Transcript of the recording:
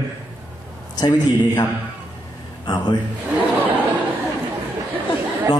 ใช้วิธีนี้ครับ อ้าวเฮ้ย รอบ